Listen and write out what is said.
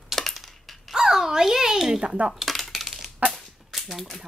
哦耶！被挡到，哎，不用管它。